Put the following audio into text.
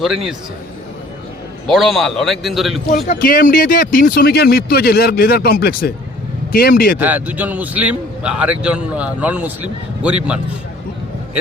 ধরে নিয়ে এসছে, বড় মাল, অনেকদিন ধরে লুকিয়ে। কেএমডিএতে 3 শ্রমিকের মৃত্যু হয়েছে লেদার কমপ্লেক্সে, কেএমডিএতে। হ্যাঁ, দুজন মুসলিম, আরেকজন নন মুসলিম, গরিব মানুষ।